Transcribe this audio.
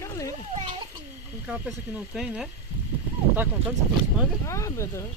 Ali. Um cara pensa que não tem, né? Tá contando essas pangas? Ah, meu Deus.